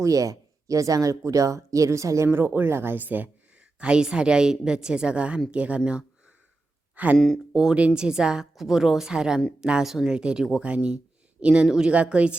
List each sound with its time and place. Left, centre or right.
0.0 s speech: right
3.8 s a woman's voice: centre
7.2 s speech: centre
7.5 s a woman's voice: centre